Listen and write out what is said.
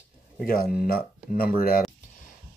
We got numbered out.